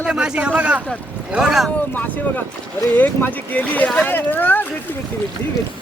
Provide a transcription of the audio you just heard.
मासे, हे बघा, हे बघा. हो, मासे बघा. अरे, एक माझी गेली यार. भेटली, भेटली, भेटली, भेटली.